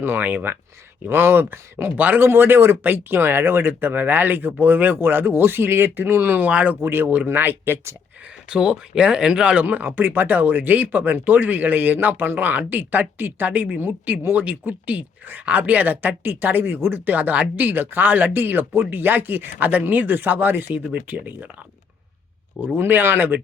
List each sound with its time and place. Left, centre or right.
0.0 s speech: right
2.0 s speech: right
6.3 s speech: right
6.8 s speech: right
8.4 s speech: centre
9.6 s speech: right
20.7 s speech: right
22.8 s speech: right